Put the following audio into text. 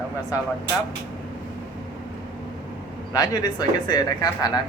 น้องแมวซาลอนครับ ร้านอยู่ในสวนเกษตรนะครับหาร้าน